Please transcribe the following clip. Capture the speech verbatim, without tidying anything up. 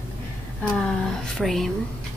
uh, frame.